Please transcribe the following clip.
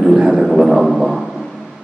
Durhaka kepada Allah.